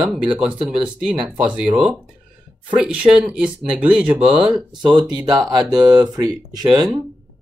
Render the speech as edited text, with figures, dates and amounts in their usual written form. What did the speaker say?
Bila constant velocity, net force zero. Friction is negligible, so tidak ada friction.